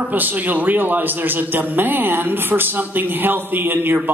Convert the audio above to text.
Purpose so you'll realize there's a demand for something healthy in your body.